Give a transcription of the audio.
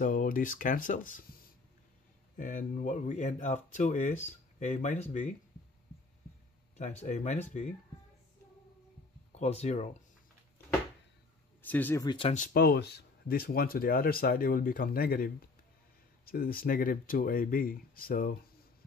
So this cancels, and what we end up to is a minus b times a minus b equals 0. Since if we transpose this one to the other side, it will become negative. So it's negative 2ab. So